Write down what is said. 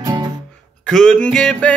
Couldn't get better.